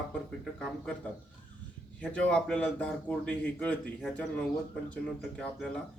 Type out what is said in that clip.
Perfect काम करतात. ह्याच्यावर आपल्याला धार कोरडी ही कळते. ह्याच्या 90-95% आपल्याला.